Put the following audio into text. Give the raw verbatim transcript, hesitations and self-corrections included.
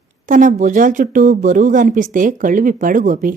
తన భుజాల చుట్టూ బరువుగా అనిపిస్తే కళ్ళు విప్పాడు గోపి.